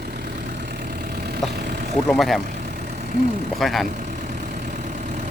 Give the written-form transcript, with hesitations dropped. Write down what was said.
ขุดลงไปแถม บ่ค่อยหัน